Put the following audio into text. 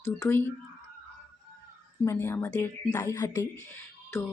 দুটোই মানে আমাদের দাঁইহাটেই। তো।